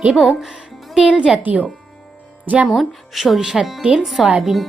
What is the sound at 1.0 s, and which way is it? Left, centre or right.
Speech, right.